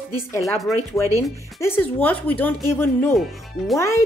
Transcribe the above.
This elaborate wedding? This is what we don't even know. Why?